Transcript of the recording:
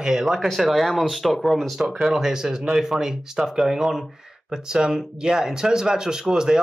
Here. Like I said, I am on stock ROM and stock kernel here, so there's no funny stuff going on. But yeah, in terms of actual scores, they